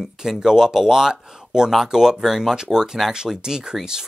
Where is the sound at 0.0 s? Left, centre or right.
Centre.